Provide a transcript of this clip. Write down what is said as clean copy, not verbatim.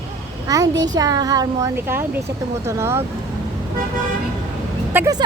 Ah, hindi siya harmonica, hindi siya tumutunog. Taga.